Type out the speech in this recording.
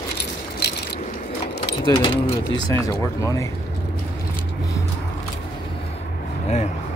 Dude, they know that these things are worth money. Man.